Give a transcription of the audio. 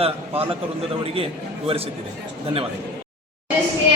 ಪಾಲಕ ವೃಂದದವರಿಗೆ ವಿವರಿಸುತ್ತಿದೆ. ಧನ್ಯವಾದಗಳು.